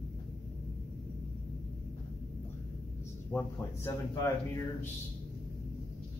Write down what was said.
This is 1.75 meters.